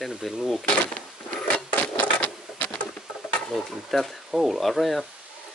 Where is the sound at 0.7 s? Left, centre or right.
Left.